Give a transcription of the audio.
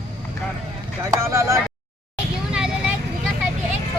घेऊन आलेला आहे तुमच्यासाठी एक.